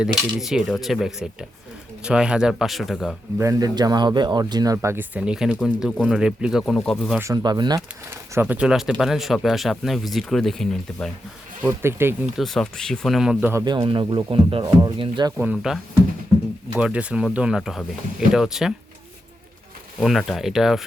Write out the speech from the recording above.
দেখিয়ে দিচ্ছি, এটা হচ্ছে ব্যাক সাইডটা। 6500 টাকা। ব্র্যান্ডেড জামা হবে, অরিজিনাল পাকিস্তানি। এখানে কিন্তু কোনো রেপ্লিকা, কোনো কপি ভার্সন পাবেন না। শপে চলে আসতে পারেন, শপে আসে আপনি ভিজিট করে দেখে নিতে পারেন। প্রত্যেকটাই কিন্তু সফট শিফনের মধ্যে হবে। অন্যগুলো কোনোটার অর্গেনজা, কোনোটা গর্জিয়াসের মধ্যে ওড়নাটা হবে। এটা হচ্ছে ওড়নাটা, এটা।